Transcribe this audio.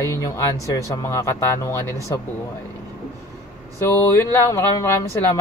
Yun yung answer sa mga katanungan nila sa buhay. So, yun lang. Maraming maraming salamat.